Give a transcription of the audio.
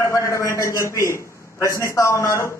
పెట్టడం ఏంటని చెప్పి ప్రశ్నిస్తా ఉన్నారు.